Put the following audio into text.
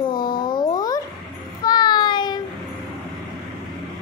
4, 5.